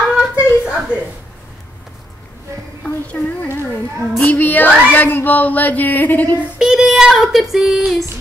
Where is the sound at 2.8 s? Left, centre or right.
Centre.